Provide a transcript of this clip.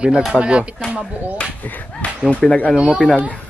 Binagpag Malapit nang mabuo. Yung pinag ano mo, pinag.